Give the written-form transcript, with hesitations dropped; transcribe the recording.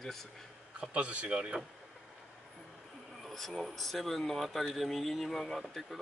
です。かっぱ寿司があるよ。そのセブンのあたりで右に曲がってくだ